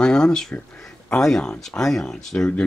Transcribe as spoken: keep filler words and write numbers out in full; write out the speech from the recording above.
Ionosphere. Ions, ions. They're, they're